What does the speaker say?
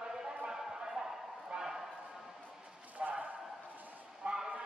បាទ។